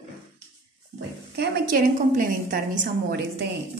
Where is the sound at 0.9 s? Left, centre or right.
Right.